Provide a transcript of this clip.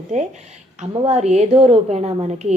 అమ్మవారు ఏదో రూపేణా మనకి.